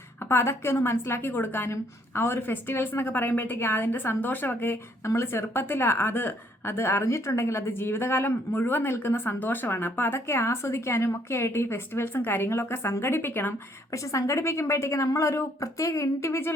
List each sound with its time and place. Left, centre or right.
0.2 s a woman's voice: left
13.9 s a woman's voice: left